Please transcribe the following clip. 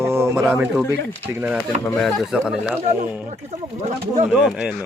Maraming tubig. Tignan natin mamaya doon sa kanila kung ano yan. Ayan, no.